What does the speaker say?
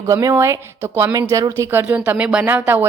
ગમ્યો હોય તો કોમેન્ટ જરૂરથી કરજો અને તમે બનાવતા હોય.